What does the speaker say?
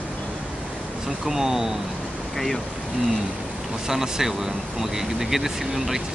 Son como. Caído. O sea, no sé, weón. Como que, ¿de qué te sirve un raíz?